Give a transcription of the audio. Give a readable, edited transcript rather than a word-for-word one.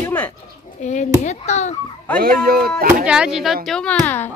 Chú mà. Ê, nè tao. Chả gì tao chú mà.